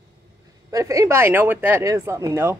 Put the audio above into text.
But if anybody know what that is, let me know.